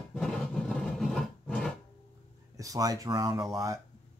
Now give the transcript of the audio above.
It slides around a lot.